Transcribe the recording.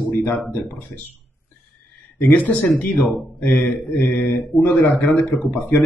Seguridad del proceso. En este sentido, una de las grandes preocupaciones